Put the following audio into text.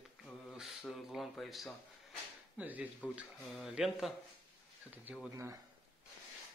с лампой и все. Ну, здесь будет лента светодиодная.